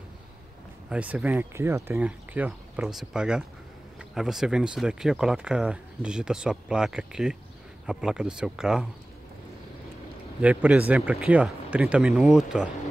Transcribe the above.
Aí você vem aqui, ó, tem aqui, ó, pra você pagar. Aí você vem nisso daqui, ó, coloca, digita a sua placa aqui, a placa do seu carro. E aí, por exemplo, aqui, ó, 30 minutos, ó.